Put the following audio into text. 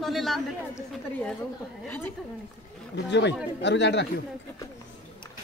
रुक जाओ भाई, अरे जाट रखियो।